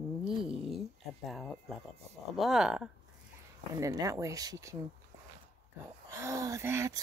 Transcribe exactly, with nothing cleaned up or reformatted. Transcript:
Me about blah, blah, blah, blah, blah. And then that way she can go, oh, that's